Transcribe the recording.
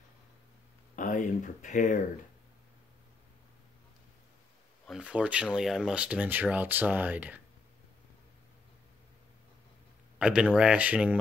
I am prepared. Unfortunately, I must venture outside. I've been rationing.